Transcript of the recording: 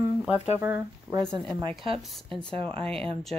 Leftover resin in my cups, and so I am just